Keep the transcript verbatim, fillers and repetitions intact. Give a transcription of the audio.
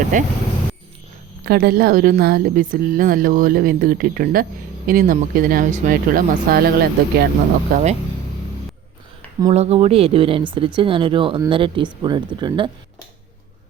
കടല ഒരു നാല് വിസിലിൽ നല്ലപോലെ വെന്ത് കിട്ടിയിട്ടുണ്ട്. ഇനി നമുക്കിതിനാവശ്യമായിട്ടുള്ള മസാലകൾ എന്തൊക്കെയാണെന്ന് നോക്കാവേ. മുളക് പൊടി എരിവിനനുസരിച്ച് ഞാനൊരു ഒന്നര ടീസ്പൂൺ എടുത്തിട്ടുണ്ട്.